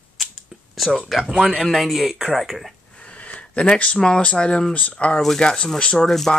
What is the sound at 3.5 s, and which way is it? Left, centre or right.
Speech, left.